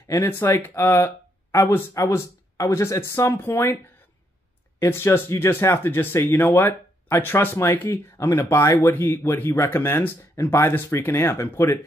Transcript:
And it's like, I was just at some point, it's just, you just have to just say, you know what? I trust Mikey. I'm going to buy what he recommends and buy this freaking amp and put it.